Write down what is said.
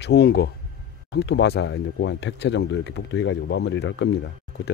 좋은 거 황토마사 이제 한 100차 정도 이렇게 복도해 가지고 마무리를 할 겁니다. 그때.